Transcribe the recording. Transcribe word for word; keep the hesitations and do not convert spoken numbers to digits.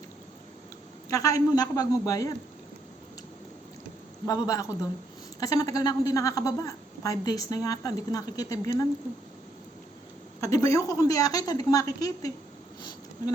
Kakain muna ako bago magbayad. Bababa ako doon. Kasi matagal na akong hindi nakakababa. Five days na yata, hindi ko nakikita yung biyanan ko. Pati ba ko kung di akit, hindi ko makikita eh.